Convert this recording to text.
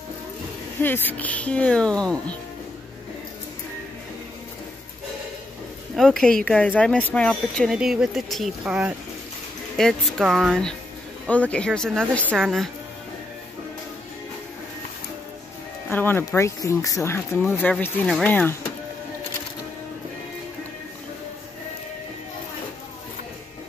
He's cute. Okay, you guys, I missed my opportunity with the teapot. It's gone. Oh, look, here's another Santa. I don't want to break things, so I have to move everything around.